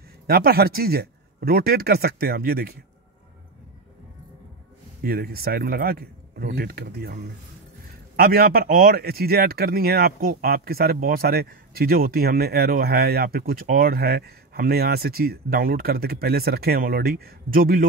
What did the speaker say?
यहाँ पर हर चीज़ है, रोटेट कर सकते हैं आप। ये देखिए, ये देखिए साइड में लगा के रोटेट कर दिया हमने। अब यहाँ पर और चीज़ें ऐड करनी है आपको, आपके सारे बहुत सारे चीज़ें होती हैं, हमने एरो है या फिर कुछ और है, हमने यहाँ से चीज़ डाउनलोड करते के पहले से रखे हैं हम ऑलरेडी, जो भी लोग।